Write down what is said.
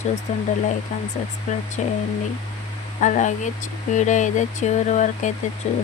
చూస్తుంటే like and subscribe చేయండి. అలాగే వీడియో అయితే చివరి వరకు అయితే.